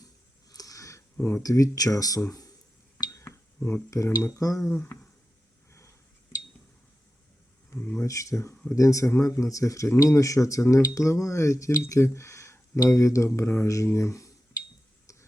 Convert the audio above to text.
От, від часу. От, перемикаю. Бачите, один сегмент на цифрі. Ні на що це не впливає, тільки на відображення.